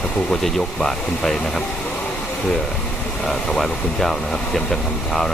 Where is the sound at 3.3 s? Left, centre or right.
Centre.